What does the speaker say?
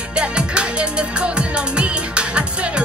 That the curtain is closing on me. I turn.